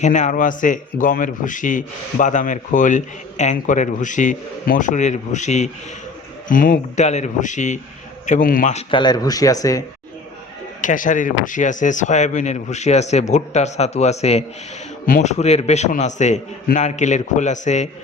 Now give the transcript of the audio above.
এখানে আরও আছে গমের ভুসি, বাদামের খোল, অ্যাঙ্করের ভুসি, মসুরের ভুসি, মুগ ডালের ভুসি এবং মাসকালের ভুসি আছে, খেসারির ভুসি আছে, সয়াবিনের ভুসি আছে, ভুট্টার ছাতু আছে, মসুরের বেসন আছে, নারকেলের খোল আছে।